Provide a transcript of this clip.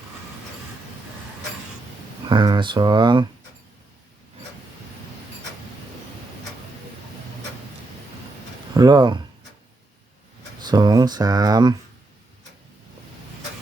52 รอง 23